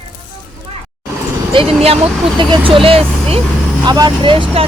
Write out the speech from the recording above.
এই যে নিয়ামতপুর থেকে চলে এসেছি, আবার ড্রেসটা।